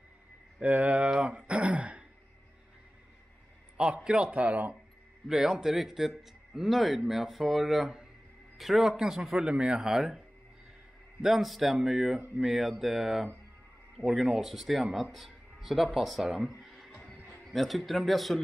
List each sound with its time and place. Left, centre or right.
0.6 s speech: right
3.7 s speech: centre
5.3 s a man's voice: centre